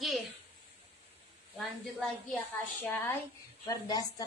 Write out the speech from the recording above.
Lanjut lagi ya Kak Syai, berdaster.